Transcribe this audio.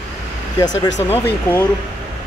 Que essa versão não vem couro.